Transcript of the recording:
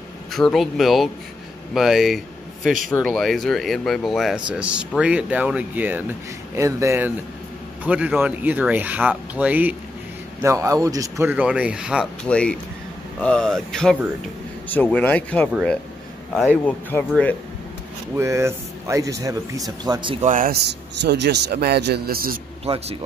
Curdled milk, my fish fertilizer, and my molasses. Spray it down again, and then put it on either a hot plate. Now, I will just put it on a hot plate covered. So when I cover it, I will cover it with, I just have a piece of plexiglass. So just imagine this is plexiglass.